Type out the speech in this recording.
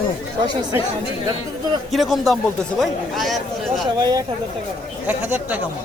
কিরকম দাম বলতেছে ভাই? ভাই 1000 টাকা। 1000 টাকা মন।